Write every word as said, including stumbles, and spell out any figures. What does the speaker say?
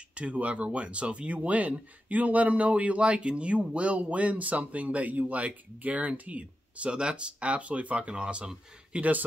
to whoever wins. So if you win, you can let them know what you like, and you will win something that you like, guaranteed. So that's absolutely fucking awesome. He does